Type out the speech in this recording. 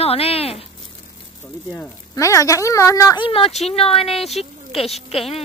Nó nè. Mấy ở nhà ít mò nó ít mò chín nó nè, xí kệ nè.